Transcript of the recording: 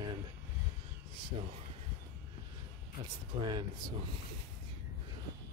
So that's the plan. So.